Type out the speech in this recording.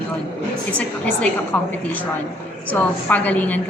Yun. It's like a competition. So, pagalingan.